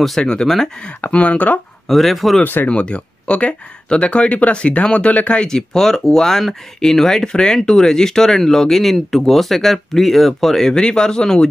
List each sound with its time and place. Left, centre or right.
0.2 s speech: left
1.1 s speech: left
1.9 s speech: centre
2.4 s speech: left
2.7 s speech: left
5.5 s speech: centre
10.7 s speech: left